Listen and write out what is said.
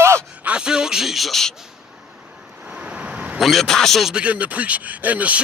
I feel Jesus. When the apostles began to preach in the